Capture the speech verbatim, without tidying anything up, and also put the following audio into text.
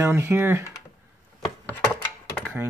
Down here, crank.